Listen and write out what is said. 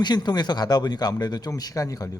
통신통해서 가다 보니까 아무래도 좀 시간이 걸리고.